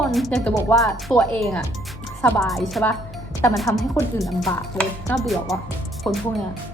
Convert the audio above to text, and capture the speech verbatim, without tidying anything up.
อยากจะบอกว่าตัวเองอะสบายใช่ปะแต่มันทำให้คนอื่นลำบากเลยน่าเบื่อว่ะคนพวกเนี้ย